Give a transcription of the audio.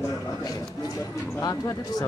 Tubadde tusaba.